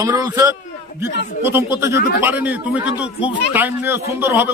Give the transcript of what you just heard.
আমিরুল শেখ প্রথম প্রতিযোগিতা পারেনি, তুমি কিন্তু খুব টাইম নিয়ে সুন্দরভাবে।